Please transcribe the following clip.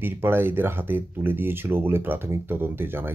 পীরপাড়ায় এদের হাতে তুলে দিয়েছিল বলে প্রাথমিক তদন্তে জানা।